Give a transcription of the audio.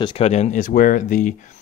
Is cut in is where the